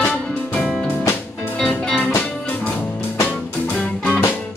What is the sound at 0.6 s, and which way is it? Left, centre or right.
Music, centre.